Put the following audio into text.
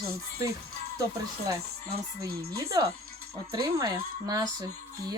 З тих, хто прийшле нам свої відео, отримає наше.